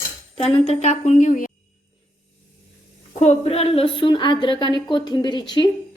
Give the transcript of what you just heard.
त्यानंतर टाकून घेऊया खोबरं, लसूण, अद्रक आणि कोथिंबीरीची.